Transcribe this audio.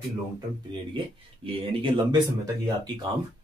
Long term period के लिए, यानी कि लंबे समय तक ये आपकी काम।